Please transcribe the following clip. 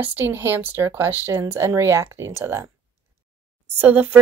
Hamster questions and reacting to them. So the